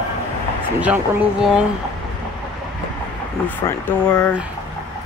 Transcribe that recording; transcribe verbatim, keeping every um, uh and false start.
Some junk removal. New front door.